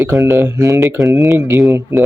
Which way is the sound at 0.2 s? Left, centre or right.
Right.